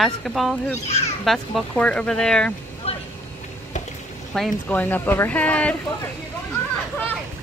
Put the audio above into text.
Basketball hoop, basketball court over there. Planes going up overhead.